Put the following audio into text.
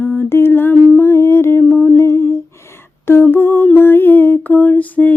দিলাম মায়ের মনে, তবু মায়ে করছে।